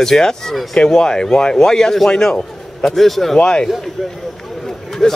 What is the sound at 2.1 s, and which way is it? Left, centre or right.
Speech, left.